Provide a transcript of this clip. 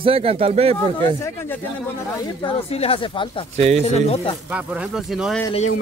Secan tal vez porque... No secan, ya tienen buena raíz, pero sí les hace falta. Sí, sí. Se les nota. Va, por ejemplo, si no se le llega un